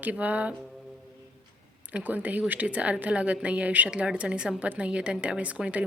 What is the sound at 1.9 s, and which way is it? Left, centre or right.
Speech, right.